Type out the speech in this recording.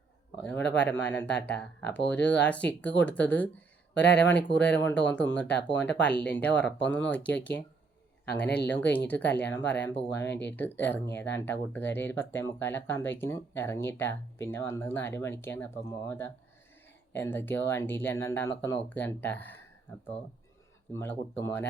ഓനിവിടെ പരമാനന്ദാട്ടാ. അപ്പോൾ ഒരു ആ സ്റ്റിക്ക് കൊടുത്തത് ഒരമണിക്കൂർ നേരം കൊണ്ട് ഓൻ തിന്നിട്ടാ. അപ്പോൾ ഓന്റെ പല്ലിന്റെ ഉറപ്പൊന്ന് നോക്കി നോക്കിയേ. അങ്ങനെ എല്ലാം കഴിഞ്ഞിട്ട് കല്യാണം പറയാൻ പോകാൻ വേണ്ടിയിട്ട് ഇറങ്ങിയതാണ് കേട്ടോ കൂട്ടുകാരെ. ഒരു 10:45 ആകുമ്പോഴേക്കിന് ഇറങ്ങിയിട്ടാ. പിന്നെ വന്നത് 4 മണിക്കാണ്. അപ്പോൾ മോതാ എന്തൊക്കെയോ വണ്ടിയിൽ എണ്ണ ഉണ്ടാന്നൊക്കെ നോക്കുകയാണ് കേട്ടാ. അപ്പോൾ നമ്മളെ കുട്ടുമോനെ.